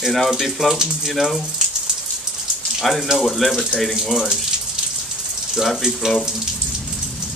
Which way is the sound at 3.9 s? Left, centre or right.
Centre.